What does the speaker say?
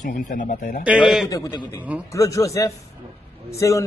Nou vin fè nan batay la? Non, ekoute, ekoute, ekoute. Claude Joseph, se yon.